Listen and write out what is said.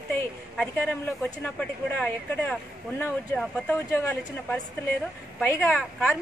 అధికారంలోకి వచ్చినప్పటికీ కూడా ఎక్కడ ఉన్న కొత్త ఉద్యోగాలు ఇచ్చిన పరిస్థితి లేదు. పైగా కార్మిక.